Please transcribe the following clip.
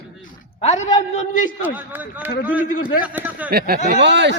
আরে ভাই, নন বিশ তুই। দুর্নীতি করছে। ভাই।